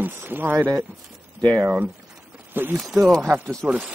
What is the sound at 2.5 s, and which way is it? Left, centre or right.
Speech, right.